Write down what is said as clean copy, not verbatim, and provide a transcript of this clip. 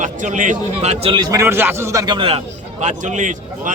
45, 45 minute আসুন Sudan camera 45।